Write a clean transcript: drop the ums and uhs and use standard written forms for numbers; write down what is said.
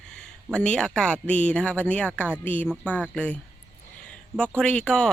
วันนี้อากาศดีนะคะ วันนี้อากาศดีมากๆเลย บรอกโคลีก็